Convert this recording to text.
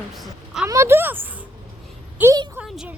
Ama dur. İlk önce.